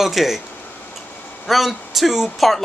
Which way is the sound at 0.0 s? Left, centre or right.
Centre.